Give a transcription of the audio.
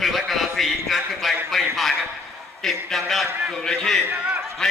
วัดกาลสีงานขึ้นไปไม่ผ่านครับติดทางด้านสุรชีพให้